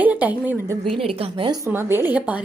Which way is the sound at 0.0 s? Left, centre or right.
Centre.